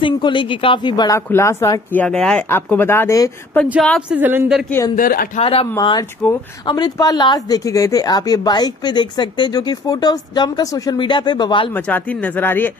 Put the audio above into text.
सिंह को लेकर काफी बड़ा खुलासा किया गया है। आपको बता दें, पंजाब से जालंधर के अंदर 18 मार्च को अमृतपाल लाश देखे गए थे। आप ये बाइक पे देख सकते हैं, जो कि फोटो जमकर सोशल मीडिया पे बवाल मचाती नजर आ रही है।